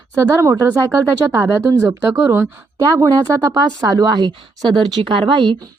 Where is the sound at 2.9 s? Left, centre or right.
Right.